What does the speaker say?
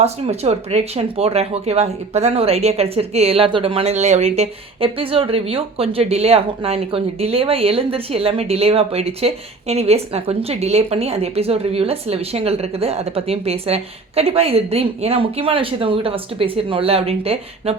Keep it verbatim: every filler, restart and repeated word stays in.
Costume வச்சு ஒரு prediction போடுறேன், ஓகேவா? இப்போ தான் ஒரு ஐடியா கிடச்சிருக்கு எல்லாத்தோட மனநிலை அப்படின்ட்டு. எபிசோட் ரிவ்யூ கொஞ்சம் டிலே ஆகும். நான் இன்னைக்கு கொஞ்சம் டிலேவாக எழுந்திரிச்சு எல்லாமே டிலேவாக போயிடுச்சு. எனிவேஸ், நான் கொஞ்சம் டிலே பண்ணி அந்த எபிசோட் ரிவ்யூவில் சில விஷயங்கள் இருக்குது, அதை பற்றியும் பேசுகிறேன். கண்டிப்பாக இது ட்ரீம், ஏன்னா முக்கியமான விஷயத்தை உங்ககிட்ட ஃபஸ்ட்டு பேசிடணும்ல அப்படின்ட்டு. நான்.